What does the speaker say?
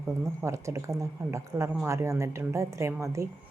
ഒന്ന് വറുത്തെടുക്കാം. കണ്ടോ, കളർ മാറി വന്നിട്ടുണ്ട്. ഇത്രയും മതി.